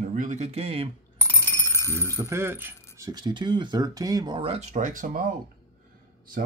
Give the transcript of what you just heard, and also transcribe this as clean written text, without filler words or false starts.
A really good game. Here's the pitch. 62-13. Morett strikes him out.